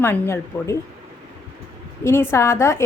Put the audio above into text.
മഞ്ഞൾപ്പൊടി. ഇനി സാധാ